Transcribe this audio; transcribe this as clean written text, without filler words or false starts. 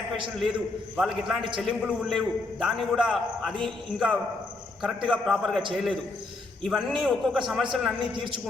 లేదు, వాళ్ళకి ఎట్లాంటి చెల్లింపులు లేవు, దాన్ని కూడా అది ఇంకా కరెక్ట్గా ప్రాపర్గా చేయలేదు. ఇవన్నీ ఒక్కొక్క సమస్యలను అన్నీ తీర్చుకుంటూ.